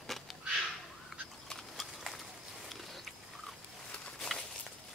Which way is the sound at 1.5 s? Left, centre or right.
Centre.